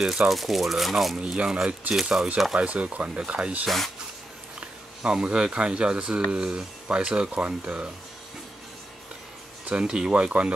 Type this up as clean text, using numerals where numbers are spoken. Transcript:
介绍过了，那我们一样来介绍一下白色款的开箱。那我们可以看一下，这是白色款的整体外观的。